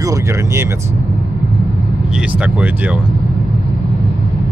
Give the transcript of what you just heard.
Бюргер немец. Есть такое дело.